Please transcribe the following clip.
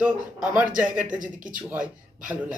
আমার জায়গাটা যদি কিছু হয় ভালো লাগে।